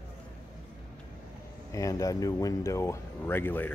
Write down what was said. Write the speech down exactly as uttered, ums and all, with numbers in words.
And a new window regulator.